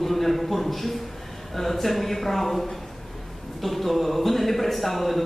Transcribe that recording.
Обленерго порушив це моє право. Тобто вони не представили.